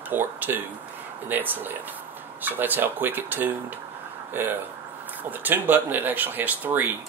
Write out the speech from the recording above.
Port 2, and that's lit. So that's how quick it tuned. On the tune button, it actually has three.